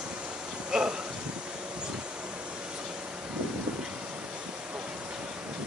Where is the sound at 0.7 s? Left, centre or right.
Centre.